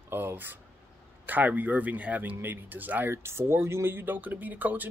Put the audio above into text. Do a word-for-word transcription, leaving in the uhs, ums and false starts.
of Kyrie Irving having maybe desired for Ime Udoka to be the coach.